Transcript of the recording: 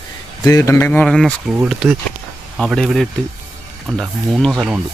ഇത് ഇടണ്ടേന്ന് പറയുന്ന സ്ക്രൂ എടുത്ത് അവിടെ ഇവിടെ ഇട്ട് ഉണ്ടാ 3 സ്ഥലമുണ്ട്.